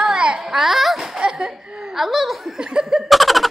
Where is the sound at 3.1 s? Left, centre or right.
Centre.